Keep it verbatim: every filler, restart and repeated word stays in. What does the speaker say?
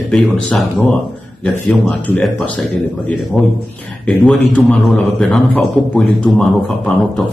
E pei ona saunoa le Afioga a Tuilaepa Sailele Malielegaoi. E lua ni itumalo lava faapena ona faaopoopo i le itumalo faapalota.